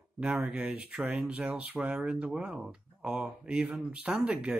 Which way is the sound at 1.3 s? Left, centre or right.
Right.